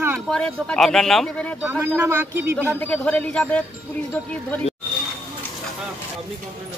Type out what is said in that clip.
আপনার নাম? আমার নাম আঁকি বিবি। দোকান থেকে ধরে নিয়ে যাবে পুলিশ, ধরে।